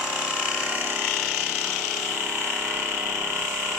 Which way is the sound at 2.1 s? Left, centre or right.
Centre.